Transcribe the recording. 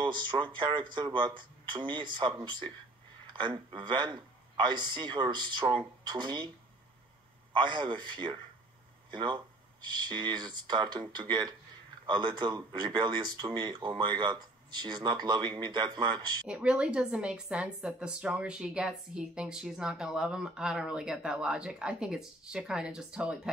Strong character, but to me submissive. And when I see her strong to me, I have a fear. You know, she is starting to get a little rebellious to me. Oh my God, she's not loving me that much. It really doesn't make sense that the stronger she gets, he thinks she's not going to love him. I don't really get that logic. I think it's Shekinah just totally